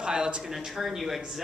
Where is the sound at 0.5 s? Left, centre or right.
Centre.